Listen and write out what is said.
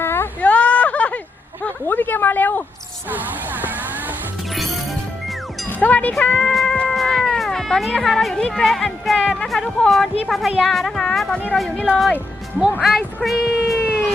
เย้ยโอ้ยพี่เกลมาเร็ว สวัสดีค่ะ ตอนนี้นะคะเราอยู่ที่ Grand and Grand นะคะทุกคนที่พัทยานะคะ ตอนนี้เราอยู่นี่เลย มุมไอศครี